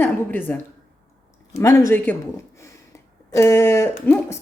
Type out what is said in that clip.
Або брізе. У мене вже яке було. Ну,